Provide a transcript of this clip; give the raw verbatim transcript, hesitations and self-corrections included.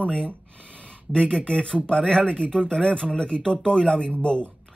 De que, que su pareja le quitó el teléfono, le quitó todo y la bimbó.